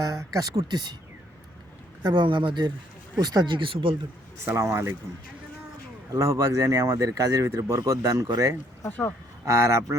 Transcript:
কাজ করতেছি এবং আমাদের ওস্তাদজি কিছু বলবেন। সালামু আলাইকুম। আল্লাহ পাক জানি আমাদের কাজের ভিতরে বরকত দান করে। আর আপনার।